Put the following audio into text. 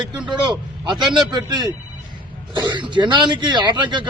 వ్యక్తి ఉంటాడో అతన్నే పెట్టి జనానికి ఆటంకం.